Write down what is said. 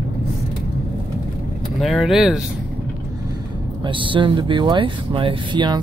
And there it is. My soon-to-be wife, my fiance.